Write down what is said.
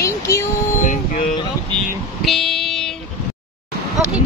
Thank you. Thank you. Okay. Okay.